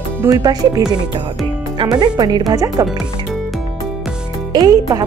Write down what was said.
দুই পাশে ভেজে নিতে হবে। আমাদের পনির ভাজা কমপ্লিট। এই।